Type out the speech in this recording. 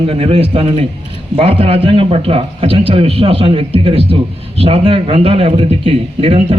నిర్వహిస్తానని, భారత రాజ్యాంగం పట్ల అచంచల విశ్వాసాన్ని వ్యక్తీకరిస్తూ షాద్నగర్ గ్రంథాలయ అభివృద్ధికి నిరంతరం.